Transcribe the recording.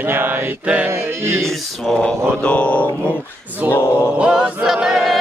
Виганяйте із свого дому злого.